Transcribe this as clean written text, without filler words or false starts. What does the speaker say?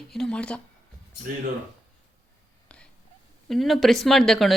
ಏನೋ ಮಾಡ್ದ. ಇನ್ನೂ ಪ್ರೆಸ್ ಮಾಡ್ದೆ ಕಣೋ.